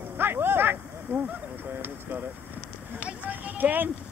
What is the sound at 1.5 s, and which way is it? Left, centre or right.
Speech, right.